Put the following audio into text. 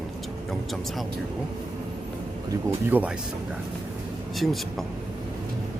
거죠. 0.45유로. 그리고 이거 맛있습니다. 시금치빵.